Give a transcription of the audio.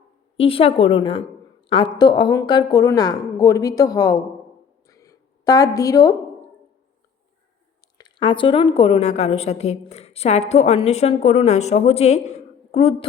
ঈর্ষা করো না, আত্ম অহংকার করো না, গর্বিত হও, তা দৃঢ় আচরণ করো না কারো সাথে, স্বার্থ অন্বেষণ করো না, সহজে ক্রুদ্ধ।